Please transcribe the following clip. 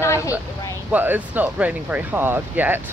I hate the rain. Well, it's not raining very hard yet.